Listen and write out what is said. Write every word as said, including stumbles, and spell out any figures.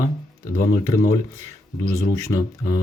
два нуль три нуль, дуже зручно.